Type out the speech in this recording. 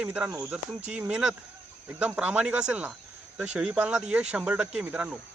मित्रांनो, जर तुमची मेहनत एकदम प्रामाणिक असेल ना, तर शेळीपालनात यश 100% मित्रांनो.